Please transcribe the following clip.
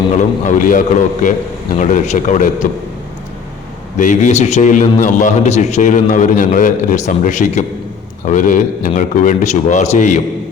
ങ്ങളും ഔലിയാക്കളും ഒക്കെ ഞങ്ങളുടെ രക്ഷയ്ക്ക് അവിടെ എത്തും. ദൈവിക ശിക്ഷയിൽ നിന്ന്, അള്ളാഹുവിന്റെ ശിക്ഷയിൽ നിന്ന് അവർ ഞങ്ങളെ സംരക്ഷിക്കും. അവർ ഞങ്ങൾക്ക് വേണ്ടി ശുപാർശ ചെയ്യും.